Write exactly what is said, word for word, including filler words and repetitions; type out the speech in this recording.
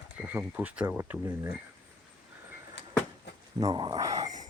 To są puste otuliny. No, a